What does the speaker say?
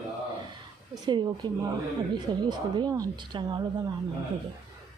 சரி ஓகேம்மா அப்படின்னு சொல்லி சொல்லி அனுப்பிச்சிட்டாங்க. அவ்வளோதான் நான் நடந்தது.